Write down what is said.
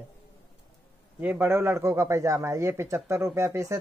ये बड़े लड़कों का पैजामा है, ये 75 रुपया पीस है।